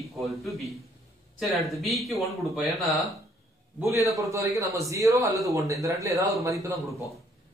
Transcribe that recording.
Equal to b. சரி, அடுத்து b க்கு 1 கொடுப்போம். ஏன்னா பூலியனை பொறுத்த வரைக்கும் நம்ம 0 அல்லது 1 இந்த ரெண்டுல ஏதாவது ஒரு மதிப்பு தான் கொடுப்போம்.